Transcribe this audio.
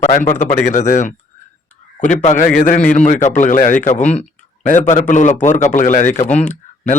பயன்படுத்தப்படுகிறது. குறிப்பாக எதிரி நீர்மூழ்கி கப்பல்களை அழிக்கவும், மேற்பரப்பில் உள்ள போர் கப்பல்களை அழிக்கவும், நில.